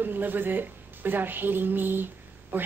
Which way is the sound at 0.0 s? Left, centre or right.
Right.